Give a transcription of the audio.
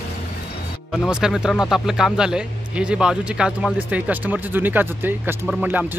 नमस्कार मित्रांनो, आता आपलं काम झालं आहे. हे जे बाजूची काच तुम्हाला दिसते, ही कस्टमरची जुनी काच होते. कस्टमर म्हणले आमची.